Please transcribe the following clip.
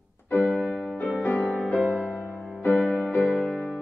(no speech)